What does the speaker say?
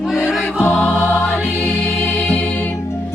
Миру й волі.